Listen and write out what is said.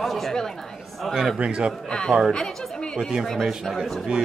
Which is really nice. And it brings up a card with the information. I get review.